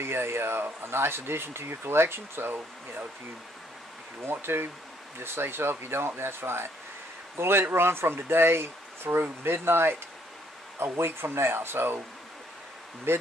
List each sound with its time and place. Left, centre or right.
0.0 s speech: right
4.3 s speech: right
5.2 s speech: right
10.8 s speech: right
13.1 s speech: right